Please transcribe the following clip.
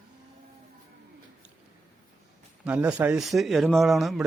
നല്ല സൈസ് എരുമകളാണ് ഇവിടെ.